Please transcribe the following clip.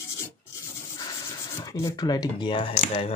Electrolytic गया है driver.